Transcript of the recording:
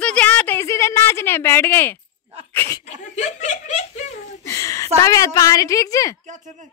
तुझे आते ही सीधे नाचने बैठ गए। तबीयत पानी ठीक छे?